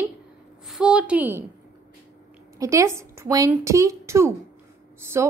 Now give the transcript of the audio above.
14. It is 22. So